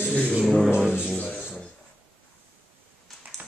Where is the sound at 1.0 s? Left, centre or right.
Left.